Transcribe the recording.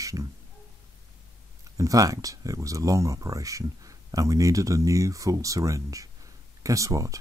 In fact, it was a long operation, and we needed a new full syringe. Guess what?